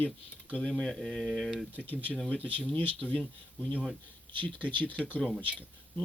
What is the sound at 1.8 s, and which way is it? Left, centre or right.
Speech, left.